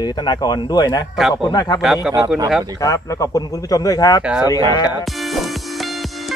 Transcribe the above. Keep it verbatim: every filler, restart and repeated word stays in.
รือธนากรด้วยนะ ครับ ขอบคุณมากครับวันนี้ ขอบพระคุณครับ ครับ แล้วขอบคุณคุณผู้ชมด้วยครับ ครับ สวัสดีครับ ครับ